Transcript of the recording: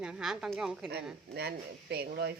หยังหานต้องย่องขึ้น อัน นะ นั้นแปลงลอย